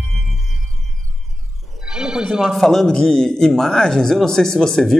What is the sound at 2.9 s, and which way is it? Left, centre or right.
A man's voice, centre.